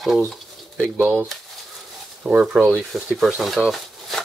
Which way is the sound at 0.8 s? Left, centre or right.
Right.